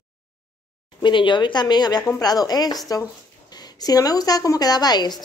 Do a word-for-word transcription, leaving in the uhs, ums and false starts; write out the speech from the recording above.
Miren, yo también había comprado esto. Si no me gustaba cómo quedaba esto,